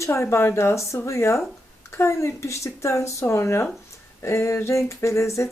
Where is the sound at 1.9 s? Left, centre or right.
Left.